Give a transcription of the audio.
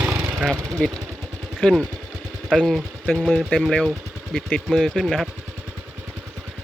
นะครับบิด ขึ้น ตึงตึงมือเต็มเร็ว บิดติดมือขึ้นนะครับ